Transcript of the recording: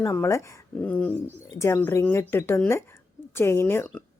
നമ്മൾ jump ring ഇട്ടിട്ടൊന്ന് ചെയിന്.